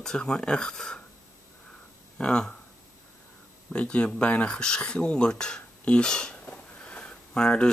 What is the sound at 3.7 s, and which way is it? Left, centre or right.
Speech, left.